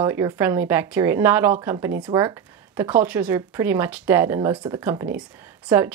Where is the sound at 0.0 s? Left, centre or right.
Centre.